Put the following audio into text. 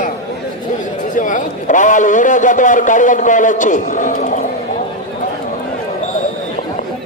రావాలి. ఏడో జత వారు కాడి కట్టుకోవాలి వచ్చి.